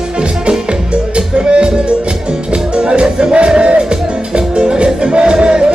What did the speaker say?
Nadie se muere, nadie se muere, nadie se muere.